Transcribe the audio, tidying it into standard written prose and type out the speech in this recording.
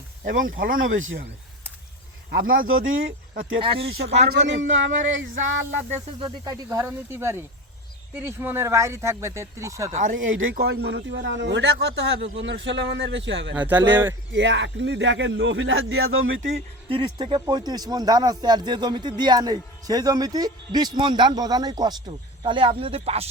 এবং ফলনও বেশি হবে। আপনার যদি 33 শতাংশ সর্বনিম্ন আমার এই যা আল্লাহ দেশে যদি কাটি ঘরে নিতে পারি 30 মনের বাইরে থাকবে 33 শতক। আর এইটাই কয় মন হতে পারে আনুমানিক? ওটা কত হবে? 15-16 মনের বেশি হবে না। হ্যাঁ, তাহলে আপনি দেখেন নবিলাস দিয়া জমিতে 30 থেকে 35 মন ধান আসছে, আর যে জমিতে দিয়া নেই সেই জমিতে 20 মন ধান বোঝানোই কষ্ট। তাহলে আপনি যদি 500